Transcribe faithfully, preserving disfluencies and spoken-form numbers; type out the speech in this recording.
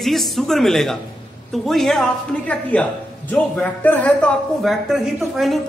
Sugar मिलेगा। तो वही है, आपने क्या किया, जो वेक्टर है तो आपको वेक्टर ही तो फाइनल।